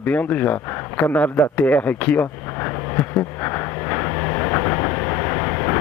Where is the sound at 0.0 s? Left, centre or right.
Left.